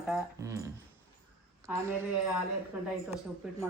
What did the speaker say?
ಆಮೇಲೆ ಹಾಲು 10 ಗಂಟೆ ಆಯ್ತು, ಹಸಿ ಉಪ್ಪಿಟ್ಟು.